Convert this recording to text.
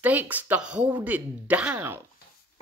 Stakes to hold it down.